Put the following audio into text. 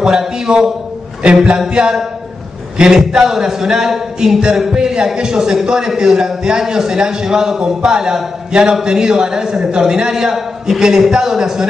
Corporativo en plantear que el Estado Nacional interpele a aquellos sectores que durante años se la han llevado con palas y han obtenido ganancias extraordinarias, y que el Estado Nacional